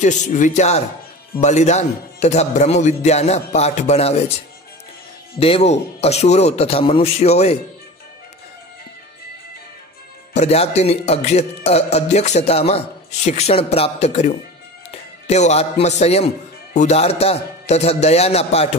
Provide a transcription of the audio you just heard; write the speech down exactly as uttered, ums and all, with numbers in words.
વિચાર, બલિદાન તથા બ્રહ્મવિદ્યાના પાઠ ભણાવે છે. દેવો, અસુરો તથા મનુષ્યોએ પ્રજાતિની અધ્યક્ષતામાં શિક્ષણ પ્રાપ્ત કર્યું. તેઓ આત્મસંયમ, ઉદારતા તથા દયાના પાઠ.